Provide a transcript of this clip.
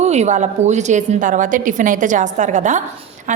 ఇవాళ పూజ చేసిన తర్వాతే టిఫిన్ అయితే చేస్తారు కదా.